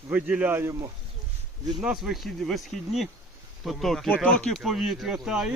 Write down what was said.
Виділяємо. Від нас висхідні Потоки, потоки повітря. Та,